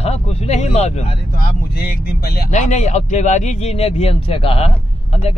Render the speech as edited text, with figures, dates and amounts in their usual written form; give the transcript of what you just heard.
हाँ, कुछ नहीं मालूम। अरे तो आप मुझे एक दिन पहले नहीं, अब तिवारी जी ने भी हमसे कहा, हमने।